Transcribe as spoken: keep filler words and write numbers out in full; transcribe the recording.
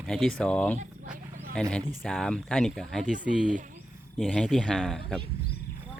ไหที่สอง ไหไหที่สามท่านี่ก็ไหที่สี่ นี่ไหที่ห้าครับ